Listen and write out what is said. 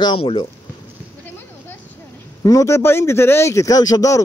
Kamuolio. Nu tai paimkit ir eikit, ką jūs čia darot?